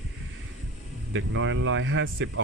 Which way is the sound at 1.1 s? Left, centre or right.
Right.